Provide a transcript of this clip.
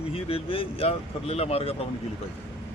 ही railway या ठरलेल्या मार्गाप्रमाणे गेली पाहिजे.